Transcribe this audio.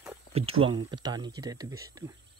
Pejuang petani kita itu guys itu.